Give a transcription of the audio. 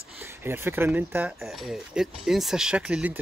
هي الفكرة ان انت انسى الشكل اللي انت.